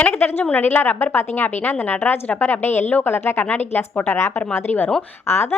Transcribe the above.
எனக்கு தெரிஞ்ச முன்னாடிலாம் ரப்பர் பார்த்தீங்க அப்படின்னா அந்த நடராஜ் ரப்பர் அப்படியே எல்லோ கலரில் கண்ணாடி கிளாஸ் போட்ட ரேப்பர் மாதிரி வரும். அதை